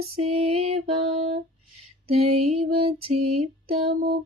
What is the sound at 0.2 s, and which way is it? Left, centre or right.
Music, right.